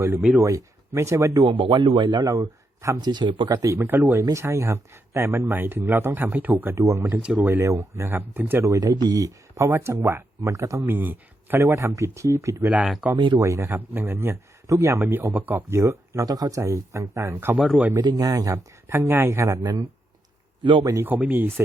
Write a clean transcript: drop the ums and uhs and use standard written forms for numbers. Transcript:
หรือไม่รวย ไม่ใช่ว่าดวงบอกว่ารวยแล้วเราทำเฉยๆปกติมันก็รวยไม่ใช่ครับ แต่มันหมายถึงเราต้องทำให้ถูกกับดวงมันถึงจะรวยเร็วนะครับ ถึงจะรวยได้ดี เพราะว่าจังหวะมันก็ต้องมีเขาเรียกว่าทำผิดที่ผิดเวลาก็ไม่รวยนะครับ ดังนั้นเนี่ยทุกอย่างมันมีองค์ประกอบเยอะ เราต้องเข้าใจต่างๆคำว่ารวยไม่ได้ง่ายครับ ถ้าง่ายขนาดนั้น โลกใบนี้คงไม่มีเศรษ